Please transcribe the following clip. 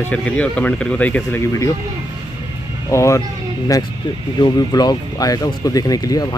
Share करिए और comment करके बताइए कैसी लगी वीडियो। और नेक्स्ट जो भी ब्लॉग आएगा उसको देखने के लिए अब।